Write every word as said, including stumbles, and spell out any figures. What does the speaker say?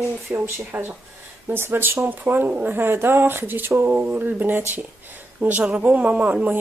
فيهم شي حاجة. بالنسبة للشامبوان هذا خديته لبناتي نجربو ماما. المهم.